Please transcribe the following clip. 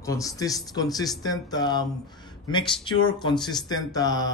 Consistent mixture, consistent.